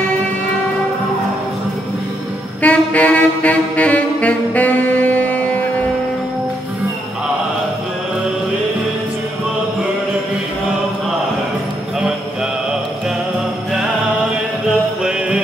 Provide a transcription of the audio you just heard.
I fell into a burning ring of fire. I went down, down, down in the flames.